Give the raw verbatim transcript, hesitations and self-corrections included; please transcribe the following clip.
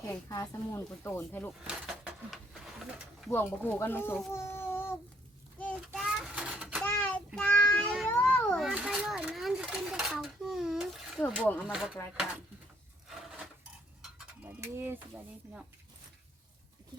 แข่งคาสมุนกุโตนแท้ลูก บ่วงบ่คู่กันมาสู ไปโหลดน้ำจะกินแต่เขาหู เกือบ่วงเอามาบักรายการ สวัสดีสวัสดีพี่น้อง